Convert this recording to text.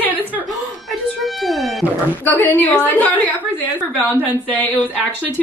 And it's for, I just ripped it. Go get a new one. Here's the card I got for Xana for Valentine's Day. It was actually